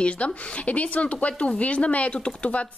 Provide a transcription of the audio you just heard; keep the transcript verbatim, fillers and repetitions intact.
Виждам. Единственото, което виждаме, е ето тук това.